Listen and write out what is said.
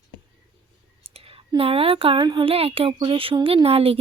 নাড়ার কারণ হলে একে অপরের সঙ্গে না লেগে।